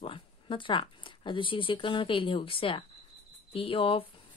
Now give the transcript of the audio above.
1 ꯅꯠꯇ꯭ꯔꯥ? ꯑꯗꯨ ꯁꯤꯒ ꯀꯛꯅ ꯀꯩ ꯂꯩꯍꯧꯒꯦꯁꯦ? P of.